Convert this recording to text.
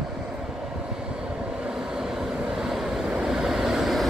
(no speech)